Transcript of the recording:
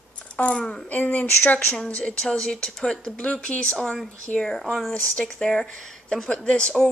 In the instructions, it tells you to put the blue piece on here, on the stick there, then put this